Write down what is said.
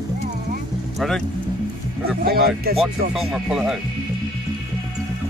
Ready? Ready to pull out. Watch the filmer pull it out.